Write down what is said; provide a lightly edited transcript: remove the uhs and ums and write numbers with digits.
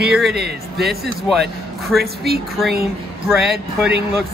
Here it is. This is what Krispy Kreme bread pudding looks